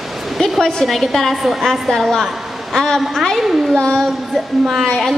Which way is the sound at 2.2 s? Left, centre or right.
Centre.